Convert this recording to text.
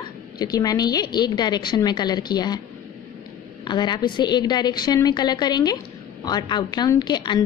क्योंकि मैंने ये एक डायरेक्शन में कलर किया है। अगर आप इसे एक डायरेक्शन में कलर करेंगे और आउटलाइन के अंदर।